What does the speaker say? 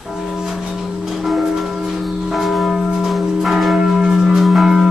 (no speech)